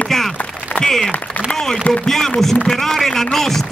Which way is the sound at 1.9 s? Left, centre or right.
Left.